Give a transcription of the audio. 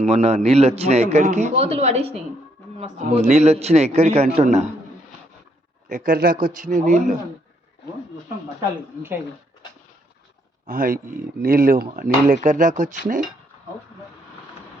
మొన్న నీళ్ళు వచ్చినాయి ఎక్కడికి? కోతులు పడేసినాయి మస్తు. నీళ్ళు వచ్చినాయి ఎక్కడికి అంటున్నా, ఎక్కడి దాకా వచ్చినాయి నీళ్ళు? మొత్తం బట్టలు ఇంట్లో. నీళ్ళు ఎక్కడి దాకా వచ్చినాయి?